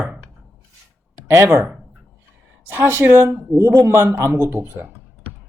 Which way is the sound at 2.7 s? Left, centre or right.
Right.